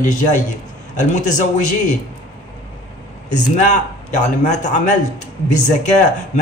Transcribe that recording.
اللي جاية. المتزوجين إذا ما تعاملت بذكاء.